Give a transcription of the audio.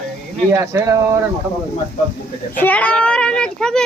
એ આ શેડાવાળાને ખબર. શેડાવાળાને જ ખબર.